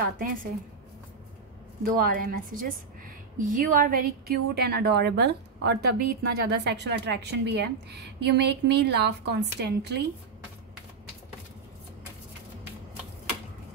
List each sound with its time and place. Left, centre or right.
0.0 s a woman's voice: right
2.0 s a woman's voice: right
5.8 s a woman's voice: right
6.4 s a woman's voice: right